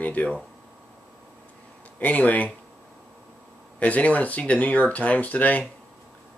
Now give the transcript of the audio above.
You do. Anyway, has anyone seen the New York Times today?